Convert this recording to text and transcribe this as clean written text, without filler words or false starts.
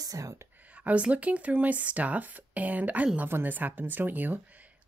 Out. I was looking through my stuff, and I love when this happens, don't you?